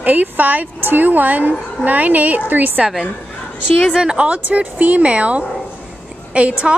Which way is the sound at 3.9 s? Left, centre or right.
Centre.